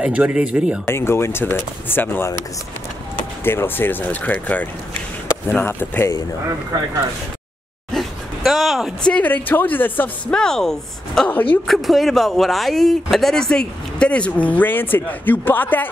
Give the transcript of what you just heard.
Enjoy today's video. I didn't go into the 7-Eleven because David will say doesn't have his credit card. Then I'll have to pay, you know. I don't have a credit card. Oh, David, I told you that stuff smells. Oh, you complain about what I eat? That is rancid. You bought that?